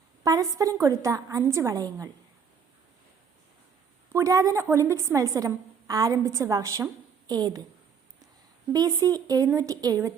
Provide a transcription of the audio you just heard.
പരസ്പരം കൊരുത്ത 5 വളയങ്ങൾ. പുരാതന ഒളിമ്പിക്സ് മത്സരം ആരംഭിച്ച വർഷം ഏത്? BC 770.